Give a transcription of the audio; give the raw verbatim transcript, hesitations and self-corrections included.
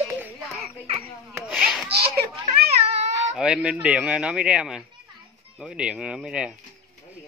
Ờ em bên điện nó mới ra mà. Nối điện nó mới ra.